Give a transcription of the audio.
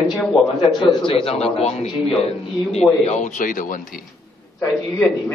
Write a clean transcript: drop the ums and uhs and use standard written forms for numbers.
曾经我们在测试这一张的光里面，你的腰椎的问题，在医院里面。